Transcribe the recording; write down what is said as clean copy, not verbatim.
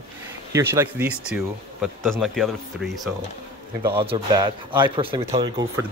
Here she likes these two, but doesn't like the other three, so I think the odds are bad. I personally would tell her to go for the